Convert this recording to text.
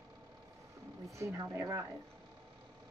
We've seen how they arrive.